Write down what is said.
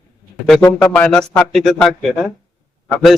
ভ্যাকুয়ামটা -30-তে থাকবে। হ্যাঁ, আপনি।